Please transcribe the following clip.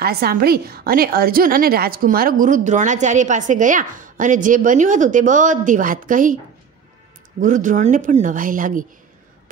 આ સાંભળી અને અર્જુન અને રાજકુમારો ગુરુ દ્રોણાચાર્ય પાસે ગયા અને જે બન્યું હતું તે બધી વાત કહી. ગુરુ દ્રોણને પણ નવાઈ લાગી.